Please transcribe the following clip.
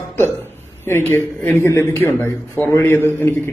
കത്ത് എനിക്ക് ലഭിക്കുകയുണ്ടായി. ഫോർവേഡ് ചെയ്ത് എനിക്ക്.